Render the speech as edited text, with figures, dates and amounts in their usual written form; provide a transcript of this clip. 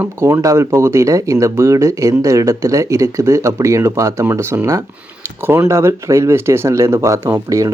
கோண்டாவில் பகுதியில் இந்த வீடு எந்த இடத்துல இருக்குது அப்படின்னு பார்த்தோம்னு சொன்னால், கோண்டாவில் ரயில்வே ஸ்டேஷன்லேருந்து பார்த்தோம் அப்படின்னு.